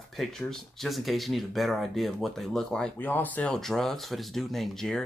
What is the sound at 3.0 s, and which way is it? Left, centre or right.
Speech, left.